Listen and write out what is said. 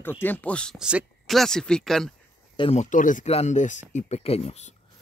Tiempos se clasifican en motores grandes y pequeños.